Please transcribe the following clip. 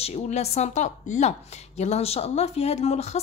ولا صامته، لا. يلا ان شاء الله في هذا الملخص.